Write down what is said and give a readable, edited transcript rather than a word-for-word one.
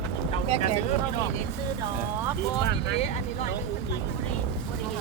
แม่แก พี่น้อง ซื้อดอก ทีมบ้านฮักน้องอุ๋งอิง